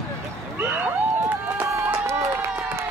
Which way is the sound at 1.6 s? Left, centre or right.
Right.